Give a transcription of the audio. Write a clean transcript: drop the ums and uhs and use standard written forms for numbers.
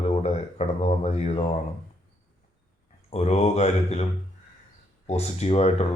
കടന്നു വന്ന ജീവിതമാണ്. ഓരോ കാര്യത്തിലും പോസിറ്റീവായിട്ടുള്ള.